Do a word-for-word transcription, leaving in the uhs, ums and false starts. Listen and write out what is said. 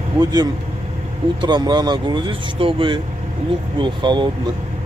Будем утром рано грузить, чтобы лук был холодный.